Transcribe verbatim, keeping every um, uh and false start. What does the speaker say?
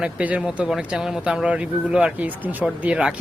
অনেক পেজের মতো, অনেক চ্যানেলের মতো আমরা রিভিউগুলো আর কি স্ক্রিনশট দিয়ে রাখি।